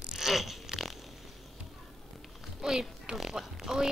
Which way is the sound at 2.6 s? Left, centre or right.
Centre.